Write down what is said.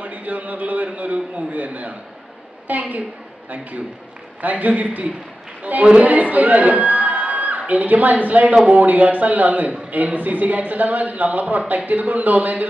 Comedy ജോണറിൽ വരുന്ന ഒരു movie തന്നെയാണ്. Thank you. Thank you, thank you Gifty. ഒരു കാര്യം എനിക്ക് മനസ്സിലായിട്ടോ, ബോഡി ഗാർഡ്സ് അല്ലാന്ന്, NCC cadets നമ്മളെ പ്രൊട്ടക്ട് ചെയ്ത് കൊണ്ടുപോകുന്നതിന്റെ.